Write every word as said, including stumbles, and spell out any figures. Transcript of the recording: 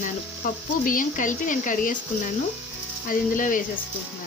పప్పు బియ్యం కలిపి నేను కడిగేసుకున్నాను, అది ఇందులో వేసేసుకుంటున్నాను.